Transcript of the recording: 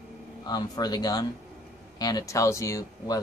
for the gun, and it tells you